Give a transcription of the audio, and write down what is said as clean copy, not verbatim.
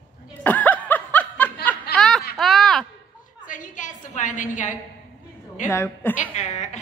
So you get somewhere and then you go, nope. No.